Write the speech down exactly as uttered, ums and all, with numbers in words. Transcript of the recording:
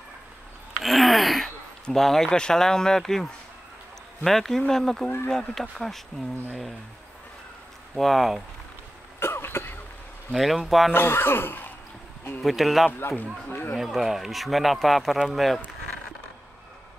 Bangai ka salang meki. Meki me me ko ya kita kas. Wow. Ngayon paano putelap ne ba ismena pa para me.